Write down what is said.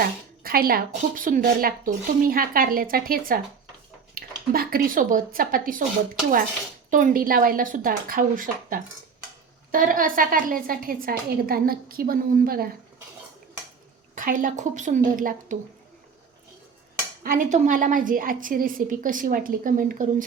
खायला खूप सुंदर लागतो. तुम्ही हा कारल्याचा ठेचा भाकरीसोबत, चपातीसोबत किंवा तोंडी लावायला सुद्धा खाऊ शकता. तर असा कारल्याचा ठेचा एकदा नक्की बनवून बघा, खायला खूप सुंदर लागतो. आणि तुम्हाला माझी आजची रेसिपी कशी वाटली कमेंट करून.